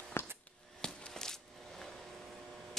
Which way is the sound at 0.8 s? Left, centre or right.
Centre.